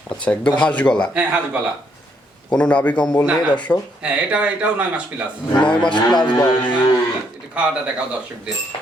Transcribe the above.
আচ্ছা, একদম হাঁস গলা। হ্যাঁ, হাঁস গলা। কোনো নাভি কম্বল নেই দর্শক। হ্যাঁ, এটাও 9 মাস প্লাস। 9 মাস প্লাস বয়স। এটা খাওয়াটা দেখাও দর্শকদের।